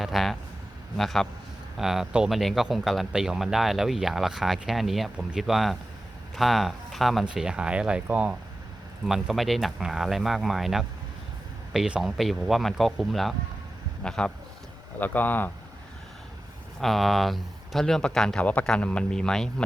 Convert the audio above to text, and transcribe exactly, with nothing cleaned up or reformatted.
ท้ๆนะครับ ตัวมันเองก็คงการันตีของมันได้ แล้วอีกอย่างราคาแค่นี้ผมคิดว่า ถ้าถ้ามันเสียหายอะไรก็ มันก็ไม่ได้หนักหนาอะไรมากมายนัก ปีสองปีผมว่ามันก็คุ้มแล้ว นะครับ แล้วก็ ถ้าเรื่องประกันถามว่าประกันมันมีไหม